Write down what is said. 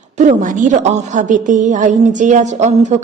প্রমাণের অভাবেতে আইন যে আজ অন্ধকার।